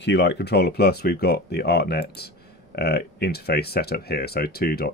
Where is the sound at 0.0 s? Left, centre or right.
Left.